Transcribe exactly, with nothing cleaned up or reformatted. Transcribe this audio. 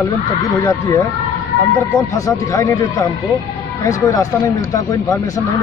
मलबे में तब्दील हो जाती है। अंदर कौन फंसा दिखाई नहीं देता हमको, कहीं से कोई रास्ता नहीं मिलता, कोई इन्फॉर्मेशन नहीं।